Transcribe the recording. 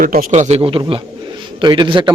Toss করা আছে এই কবুতরগুলা। তো এটা দিচ্ছে একটা।